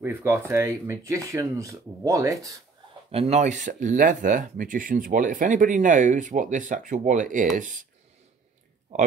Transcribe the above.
We've got a magician's wallet, a nice leather magician's wallet. If anybody knows what this actual wallet is, I